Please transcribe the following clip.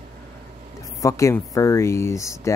Fucking furries.